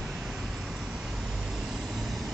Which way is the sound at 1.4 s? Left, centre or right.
Centre.